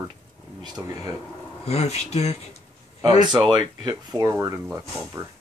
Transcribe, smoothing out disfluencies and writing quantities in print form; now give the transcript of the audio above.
And you still get hit. Left stick. Oh, so like hit forward and left bumper.